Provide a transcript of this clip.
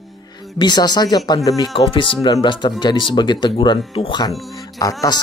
Bisa saja pandemi COVID-19 terjadi sebagai teguran Tuhan atas